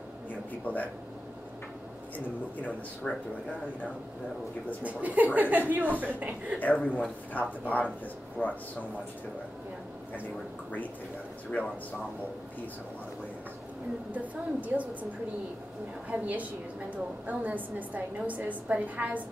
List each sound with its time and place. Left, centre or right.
0.7 s speech: left
2.1 s speech: left
4.8 s a woman's voice: right
6.6 s speech: left
14.1 s a woman's voice: right
16.1 s a woman's voice: right